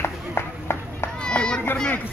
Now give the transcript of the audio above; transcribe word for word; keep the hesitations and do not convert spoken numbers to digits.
Hey, way to get him in.